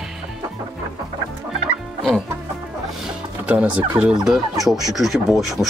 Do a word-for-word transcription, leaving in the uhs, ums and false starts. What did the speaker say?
Hı. Bir tanesi kırıldı. Çok şükür ki boşmuş.